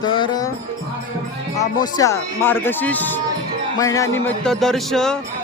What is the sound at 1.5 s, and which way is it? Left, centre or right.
A man's voice, centre.